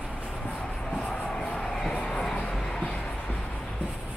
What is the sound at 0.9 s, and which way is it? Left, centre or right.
Music, centre.